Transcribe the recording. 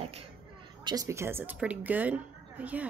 Just because it's pretty good. But yeah.